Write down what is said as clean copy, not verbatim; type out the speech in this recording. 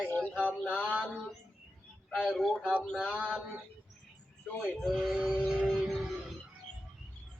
เห็นธรรมนั้น ได้รู้ธรรมนั้น ด้วยเทอญ